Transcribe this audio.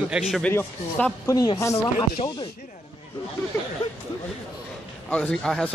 Extra video. Stop putting your hand around my shoulder. I have.